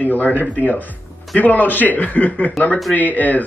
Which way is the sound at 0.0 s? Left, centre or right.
Left.